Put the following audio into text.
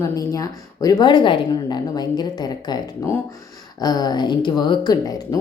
പറഞ്ഞു കഴിഞ്ഞാൽ ഒരുപാട് കാര്യങ്ങളുണ്ടായിരുന്നു, ഭയങ്കര തിരക്കായിരുന്നു, എനിക്ക് വർക്ക് ഉണ്ടായിരുന്നു.